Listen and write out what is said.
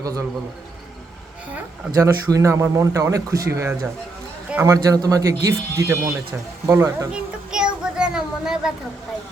গজল বলো। হ্যাঁ। যেন শুই না আমার মনটা অনেক খুশি হয়ে যায়, আমার যেন তোমাকে গিফট দিতে মনে চায়। বলো একটা। কিন্তু কেউ বোঝে না, মনে ব্যথা পাই।